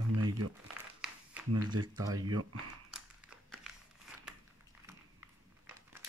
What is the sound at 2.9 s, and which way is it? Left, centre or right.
Crumpling, centre.